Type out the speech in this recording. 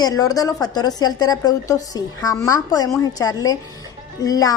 El orden de los factores sí altera el producto, sí. Jamás podemos echarle la